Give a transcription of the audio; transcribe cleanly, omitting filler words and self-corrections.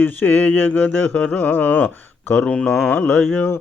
సేయగదహరా కరుణాలయ.